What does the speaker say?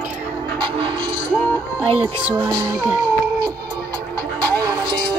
I look swag.